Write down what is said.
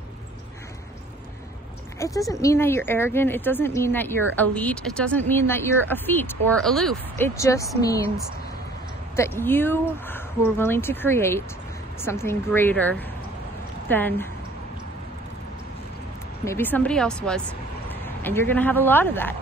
It doesn't mean that you're arrogant. It doesn't mean that you're elite. It doesn't mean that you're effete or aloof. It just means that you were willing to create something greater than maybe somebody else was. And you're going to have a lot of that.